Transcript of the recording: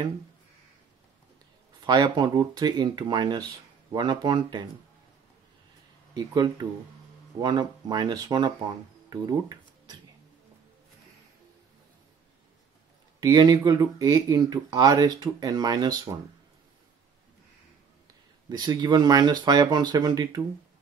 5 upon root 3 into minus 1 upon 10 equal to 1 minus 1 upon 2 root 3. Tn equal to A into r raised to n minus 1. This is given minus 5 upon 72.